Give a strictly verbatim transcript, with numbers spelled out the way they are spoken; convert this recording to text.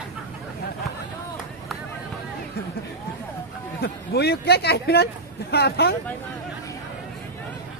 Buyuk ka kayo nan. Abang.